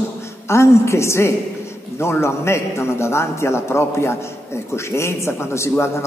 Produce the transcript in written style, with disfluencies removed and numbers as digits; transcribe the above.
Anche se non lo ammettono davanti alla propria coscienza, quando si guardano.